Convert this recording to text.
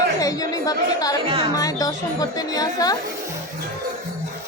সেই জন্যই বাপিকে তারাপীঠের মায়ের দর্শন করতে নিয়ে আসা।